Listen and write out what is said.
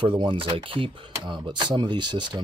For the ones I keep, but some of these systems.